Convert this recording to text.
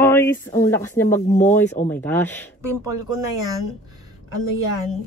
Moist! Ang lakas niya mag-moist. Oh my gosh. Pimple ko na yan. Ano yan?